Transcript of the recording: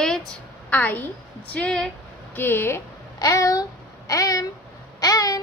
H, I, J, K, L, M, N.